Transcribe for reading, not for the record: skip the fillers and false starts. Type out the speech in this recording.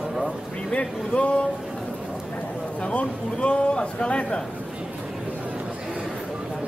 Primer cordó, segon cordó, escaleta.